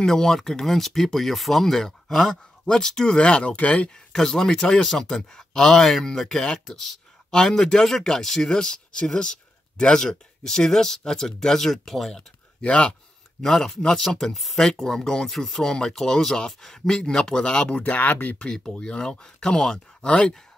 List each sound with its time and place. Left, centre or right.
0.0 s speech: centre
3.2 s speech: left
4.1 s speech: centre
12.6 s speech: centre
17.7 s speech: left
18.4 s speech: centre